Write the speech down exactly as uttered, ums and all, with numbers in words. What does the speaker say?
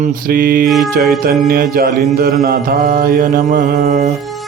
श्री चैतन्य जालिंदरनाथाय नमः.